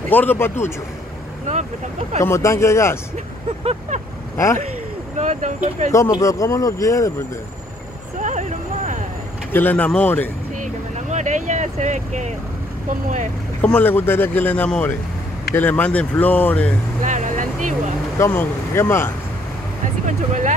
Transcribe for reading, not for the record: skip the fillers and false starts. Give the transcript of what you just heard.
Gordo patucho. No, pues tampoco. Como tanque de gas. ¿Ah? No, tampoco así. ¿Cómo? ¿Pero cómo lo quiere, pues usted? Suave nomás. Que le enamore. Sí, que me enamore. Ella se ve que... ¿Cómo es? ¿Cómo le gustaría que le enamore? Que le manden flores. Claro, a la antigua. ¿Cómo? ¿Qué más? Así con chocolate.